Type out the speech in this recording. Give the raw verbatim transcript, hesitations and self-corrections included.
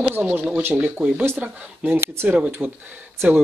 Образом можно очень легко и быстро наинфицировать вот целую.